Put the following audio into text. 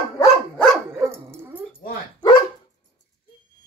1.